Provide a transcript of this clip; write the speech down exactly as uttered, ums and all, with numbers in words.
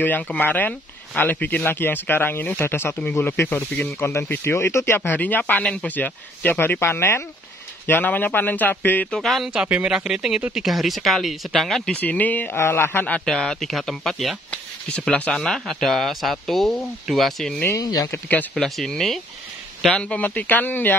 Yang kemarin, Alih bikin lagi yang sekarang ini udah ada satu minggu lebih baru bikin konten video. Itu tiap harinya panen bos ya. Tiap hari panen. Yang namanya panen cabai itu kan cabai merah keriting itu tiga hari sekali. Sedangkan di sini eh, lahan ada tiga tempat ya. Di sebelah sana ada satu, dua sini, yang ketiga sebelah sini. Dan pemetikan yang